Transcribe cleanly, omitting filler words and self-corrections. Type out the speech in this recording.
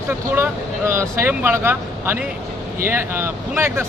तर थोडं संयम बाळगा आणि हे पुन्हा एकदा.